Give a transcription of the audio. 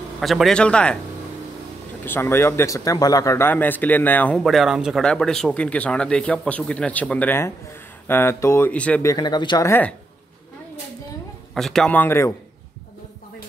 अच्छा, बढ़िया चलता है। अच्छा, किसान भाई आप देख सकते हैं भला कर रहा है। मैं इसके लिए नया हूँ, बड़े आराम से खड़ा है, बड़े शौकीन किसान है। देखिए आप पशु कितने अच्छे बन रहे हैं। तो इसे बेचने का विचार है? अच्छा, क्या मांग रहे हो?